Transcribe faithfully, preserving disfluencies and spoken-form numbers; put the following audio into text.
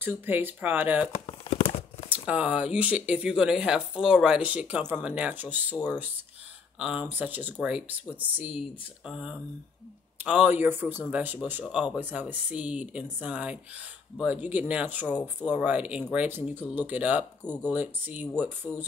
Toothpaste product. Uh, you should, if you're gonna have fluoride, it should come from a natural source, um, such as grapes with seeds. Um, all your fruits and vegetables should always have a seed inside, but you get natural fluoride in grapes, and you can look it up, Google it, see what foods.